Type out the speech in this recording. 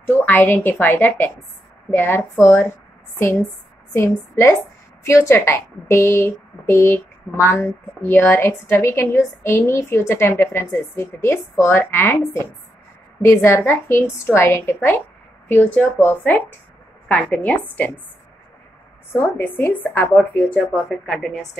To identify the tense. They are for, since, since plus future time, day, date, month, year, etc. We can use any future time references with this for and since. These are the hints to identify future perfect continuous tense. So this is about future perfect continuous tense.